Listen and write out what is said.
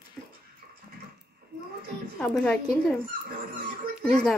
Обожаю киндеры. Не знаю.